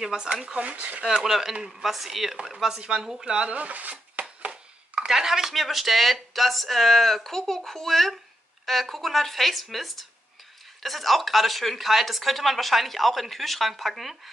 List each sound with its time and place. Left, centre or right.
0.2 s speech: right
0.6 s speech: right
1.2 s a woman's voice: centre
2.5 s speech: right
3.4 s speech: right
3.9 s a sound: right
5.0 s speech: centre
5.6 s a woman's voice: centre